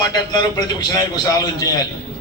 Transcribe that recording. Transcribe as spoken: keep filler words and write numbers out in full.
మాట్లాడుతున్నారో ప్రతిపక్ష నాయకులు ఒకసారి ఆలోచన చేయాలి.